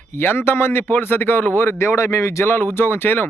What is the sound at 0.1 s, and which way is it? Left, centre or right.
Speech, left.